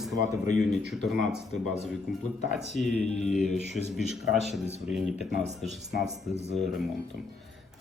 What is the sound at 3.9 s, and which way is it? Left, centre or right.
A man's voice, centre.